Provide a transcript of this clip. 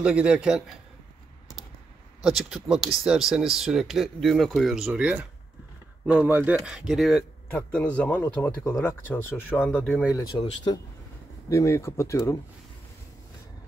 Yolda giderken açık tutmak isterseniz sürekli düğme koyuyoruz oraya. Normalde geriye taktığınız zaman otomatik olarak çalışıyor. Şu anda düğmeyle çalıştı. Düğmeyi kapatıyorum.